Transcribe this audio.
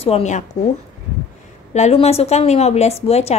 Suami aku. Lalu masukkan 15 buah cabai.